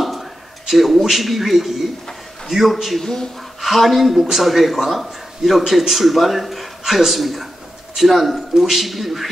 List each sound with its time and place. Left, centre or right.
0.0 s a sound: centre
2.7 s speech: centre
3.0 s speech: centre
3.6 s speech: centre